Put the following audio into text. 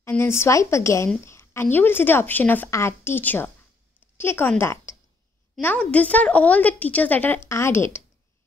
And then swipe again and you will see the option of add teacher. Click on that. Now these are all the teachers that are added.